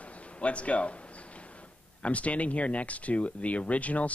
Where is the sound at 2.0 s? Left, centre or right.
Left.